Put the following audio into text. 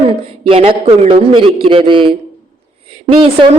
எனக்குள்ளும் இருக்கிறது. நீ சொன்ன